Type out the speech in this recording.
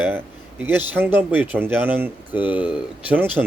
이게 상단부에 존재하는 그 정선.